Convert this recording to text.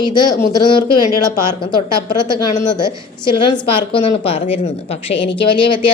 ഇത് മുതിർന്നവർക്ക് വേണ്ടിയുള്ള പാർക്കും തൊട്ടപ്പുറത്ത് കാണുന്നത് ചിൽഡ്രൻസ് പാർക്കും എന്നാണ് പറഞ്ഞിരുന്നത്. പക്ഷേ എനിക്ക് വലിയ വ്യത്യാസം.